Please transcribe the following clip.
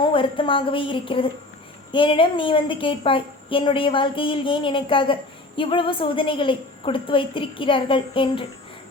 வருத்தமாகவே இருக்கிறது. என்னிடம் நீ வந்து கேட்பாய், என்னுடைய வாழ்க்கையில் ஏன் எனக்காக இவ்வளவு சோதனைகளை கொடுத்து வைத்திருக்கிறார்கள் என்று.